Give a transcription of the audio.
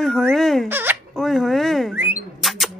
होए ओए होए।